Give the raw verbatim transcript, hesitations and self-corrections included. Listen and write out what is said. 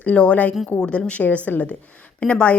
ലോയിലായിരിക്കും കൂടുതലും ഷെയർസ് ഉള്ളത്. പിന്നെ ബൈ.